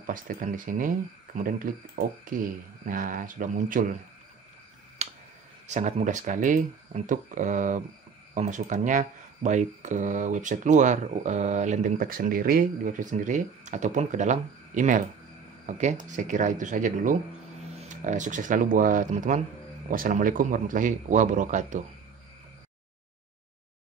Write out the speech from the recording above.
Pastikan di sini, kemudian klik OK. Nah, sudah muncul. Sangat mudah sekali untuk memasukkannya baik ke website luar, landing page sendiri di website sendiri, ataupun ke dalam email. Oke, saya kira itu saja dulu. Sukses selalu buat teman-teman. Wassalamualaikum warahmatullahi wabarakatuh.